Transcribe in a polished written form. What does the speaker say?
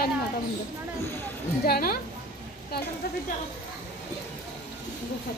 माता मंदर जाना? चल तो फिर चलो।